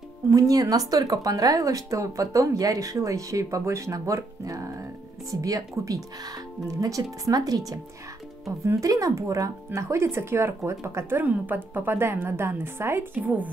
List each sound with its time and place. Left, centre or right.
0.3 s speech: right